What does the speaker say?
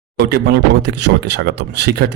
ওটি বাংলার পক্ষ থেকে সবাইকে স্বাগতম। শিক্ষার্থী।